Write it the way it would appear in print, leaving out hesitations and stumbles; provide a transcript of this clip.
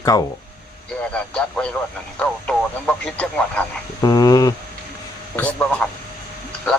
เก้า เออน่ะจับไว้รถนั่นเก้าโตนั่นบ่ผิดจักงวดหั่น อืม เห็นบ่ว่าหั่นหลั